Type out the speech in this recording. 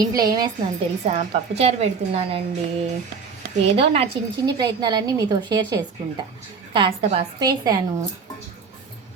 దీంట్లో ఏమేస్తున్నాను తెలుసా? పప్పుచారు పెడుతున్నానండి. ఏదో నా చిన్ని చిన్ని ప్రయత్నాలన్నీ మీతో షేర్ చేసుకుంటా. కాస్త పసుపు వేసాను.